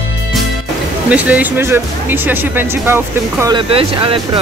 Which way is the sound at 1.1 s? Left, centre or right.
Centre.